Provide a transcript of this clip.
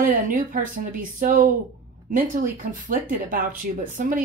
A new person to be so mentally conflicted about you, but somebody